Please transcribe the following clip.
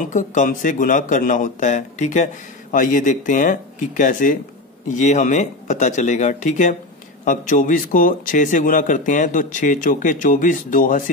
अंक कम से गुना करना होता है। ठीक है, आइए देखते हैं कि कैसे ये हमें पता चलेगा। ठीक है, अब 24 को 6 से गुना करते हैं तो 6 चौके 24, 2 हासिल।